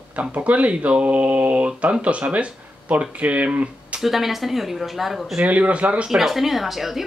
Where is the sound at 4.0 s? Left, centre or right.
Centre.